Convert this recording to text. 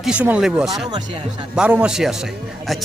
কি সমান লেবু আসে? 12 মাসই আসে। আচ্ছা।